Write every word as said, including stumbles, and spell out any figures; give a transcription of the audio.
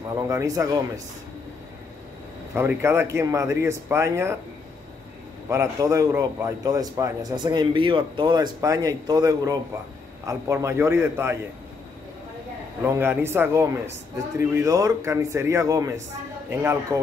Longaniza Gómez, fabricada aquí en Madrid, España, para toda Europa y toda España. Se hacen envío a toda España y toda Europa, al por mayor y detalle. Longaniza Gómez, distribuidor Carnicería Gómez, en Alcobendas.